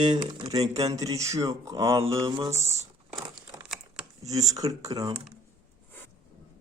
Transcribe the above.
Renklendirici yok. Ağırlığımız 140 gram.